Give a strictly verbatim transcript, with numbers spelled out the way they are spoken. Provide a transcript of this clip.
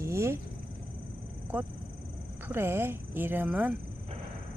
이 꽃풀의 이름은